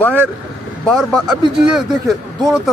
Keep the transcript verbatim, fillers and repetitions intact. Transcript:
बाहर बार बार अभी जी ये देखिए दोनों।